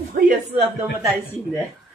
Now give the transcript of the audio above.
我也是那么担心的。